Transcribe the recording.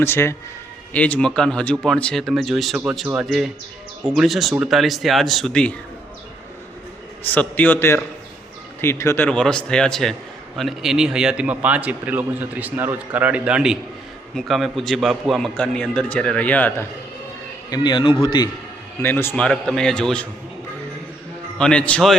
છે. એ જ મકાન હજુ પણ છે, તમે જોઈ શકો છો. આજે 1947થી આજ સુધી 77થી 78 વર્ષ થયા છે અને એની હયાતીમાં 5 એપ્રિલ 1930ના રોજ કરાડી દાંડી મુકામે પૂજ્ય બાપુ આ મકાનની અંદર જ્યારે રહ્યા હતા, એમની અનુભૂતિ અને એનું સ્મારક તમે અહીંયા જોવો છો. અને 6.